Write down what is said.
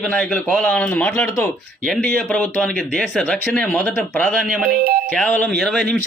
నాయకులు కోల ఆనంద్ మాట్లాడుతూ ఎన్డీఏ ప్రభుత్వానికి దేశ రక్షణే మొదట ప్రాధాన్యమని, కేవలం 20 నిమిషాలు.